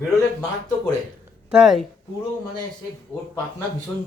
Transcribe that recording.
বেরোলে মারাত্মক করে। তাই? পুরো মানে সে ওর পাখনা ভীষণ।